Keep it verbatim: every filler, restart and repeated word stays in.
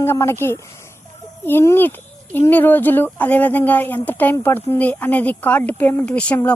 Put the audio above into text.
మనకి ఎన్ని ఎన్ని రోజులు, అదేవిధంగా ఎంత టైం పడుతుంది అనేది కార్డు పేమెంట్ విషయంలో.